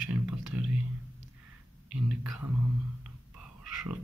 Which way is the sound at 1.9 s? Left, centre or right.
Centre.